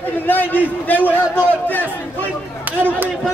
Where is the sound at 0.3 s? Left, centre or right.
Left.